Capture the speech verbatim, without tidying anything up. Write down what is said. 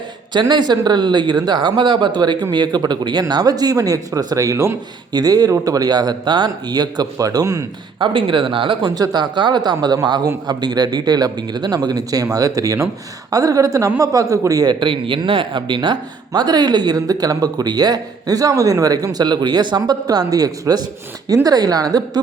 சென்னை சென்ட்ரலில் இருந்து அகமதாபாத் வரைக்கும் இயக்கப்படக்கூடிய நவஜீவன் எக்ஸ்பிரஸ் ரயிலும் இதே ரூட்டு வழியாகத்தான் இயக்கப்படும். அப்படிங்கிறதுனால கொஞ்சம் தா காலதாமதம் ஆகும் அப்படிங்கிற டீட்டெயில் அப்படிங்கிறது நமக்கு நிச்சயமாக தெரியணும். அதற்கடுத்து நம்ம பார்க்கக்கூடிய ட்ரெயின் என்ன அப்படின்னா, மதுரையில் இருந்து கிளம்பக்கூடிய நிசாமுதீன் வரைக்கும் செல்லக்கூடிய சம்பத் கிராந்தி எக்ஸ்பிரஸ். இந்த ரயிலானது.